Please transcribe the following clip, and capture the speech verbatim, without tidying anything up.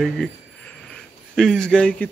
इस गाय की।